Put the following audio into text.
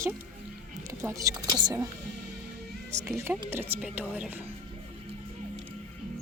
Таке платічко красиве. Скільки? 35 доларів.